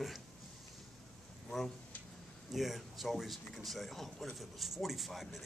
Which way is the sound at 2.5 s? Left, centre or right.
Centre.